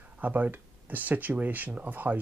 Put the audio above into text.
about the situation of how